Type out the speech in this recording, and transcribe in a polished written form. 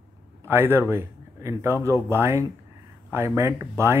Either way, in terms of buying, I meant buying.